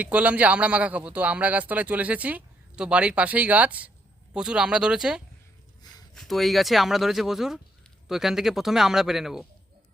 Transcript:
ঠিক করলাম যে আমরা মাখা খাবো। তো আমরা গাছতলায় চলে এসেছি। তো বাড়ির পাশেই গাছ, প্রচুর আমরা ধরেছে। তো এই গাছে আমরা ধরেছে প্রচুর। তো এখান থেকে প্রথমে আমরা পেরে নেব।